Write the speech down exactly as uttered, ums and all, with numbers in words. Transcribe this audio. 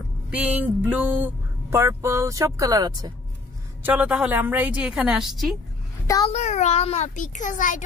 Pink, blue, purple, সব colour আছে। চলো তাহলে আমরা এই যে এখানে আসছি। Dollarama, because I